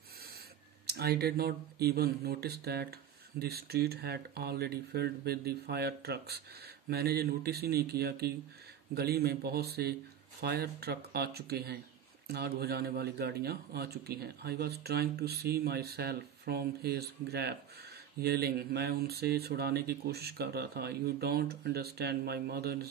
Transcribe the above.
I did not even notice that the street had already filled with the fire trucks. मैंने ये notice ही नहीं किया कि गली में बहुत से फायर ट्रक आ चुके हैं, आग बुझाने वाली गाड़ियां आ चुकी हैं। I was trying to free myself from his grasp, yelling, मैं उनसे छुड़ाने की कोशिश कर रहा था, "You don't understand, my mother."